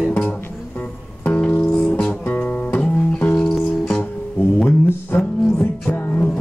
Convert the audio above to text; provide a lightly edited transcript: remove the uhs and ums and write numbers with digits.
When the sun beat down.